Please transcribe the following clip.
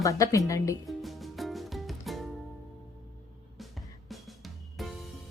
బద్ద పిండండి.